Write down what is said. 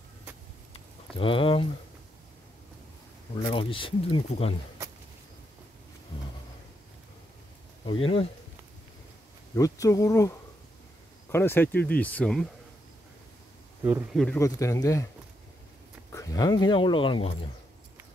가장 올라가기 힘든 구간. 여기는 이쪽으로 가는 샛길도 있음. 요리로 가도 되는데 그냥 올라가는 거 아니야.